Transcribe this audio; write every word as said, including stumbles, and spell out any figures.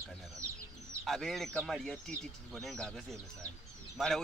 Kanera. Abele kamalia tititi, bona nga abesemesani. Mala.